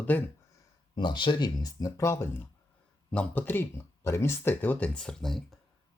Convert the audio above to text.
1. Наша рівність неправильна. Нам потрібно перемістити один сірник.